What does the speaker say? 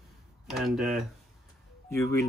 And you will